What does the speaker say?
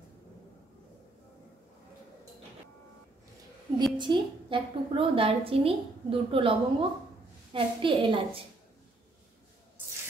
দিচ্ছি এক টুকরো দারচিনি, দুটো লবঙ্গ, একটি এলাচ।